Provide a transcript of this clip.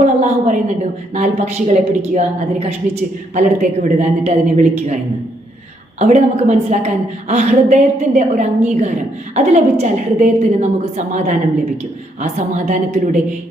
അള്ളാഹു പറയുന്നുണ്ട്, നാല് പക്ഷികളെ പിടിക്കുക, അതിനെ കഷ്ണിച്ച് പലയിടത്തേക്ക് വിടുക, എന്നിട്ട് അതിനെ വിളിക്കുക എന്ന്. അവിടെ നമുക്ക് മനസ്സിലാക്കാൻ ആ ഹൃദയത്തിന്റെ ഒരു അംഗീകാരം അത് ലഭിച്ചാൽ ഹൃദയത്തിന് നമുക്ക് സമാധാനം ലഭിക്കും. ആ സമാധാനത്തിലൂടെ.